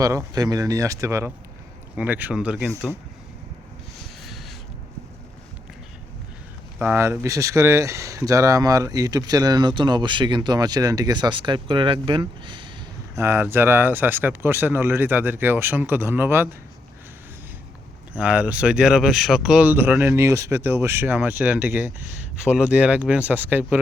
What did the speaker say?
পারো, ফ্যামিলি নিয়ে আসতে পারো, অনেক সুন্দর কিন্তু। আর বিশেষ করে যারা আমার ইউটিউব চ্যানেলে নতুন, অবশ্যই কিন্তু আমার চ্যানেলটিকে সাবস্ক্রাইব করে রাখবেন। আর যারা সাবস্ক্রাইব করছেন অলরেডি, তাদেরকে অসংখ্য ধন্যবাদ। আর সৌদি আরবের সকল ধরনের নিউজ পেতে অবশ্যই আমার চ্যানেলটিকে ফলো দিয়ে রাখবেন, সাবস্ক্রাইব করে।